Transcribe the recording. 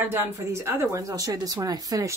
I've done for these other ones, I'll show this when I finish.